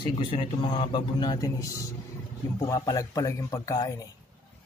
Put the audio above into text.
Kasi gusto nito mga baboon natin is yung pumapalag-palag yung pagkain eh.